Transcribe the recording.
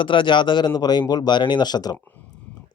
ജാതകരെന്ന് പറയുമ്പോൾ ഭരണി നക്ഷത്രം.